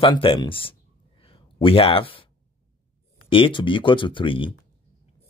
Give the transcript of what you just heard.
Terms, we have a to be equal to 3.